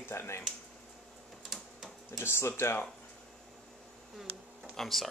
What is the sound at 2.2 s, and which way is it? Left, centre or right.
Speech, left.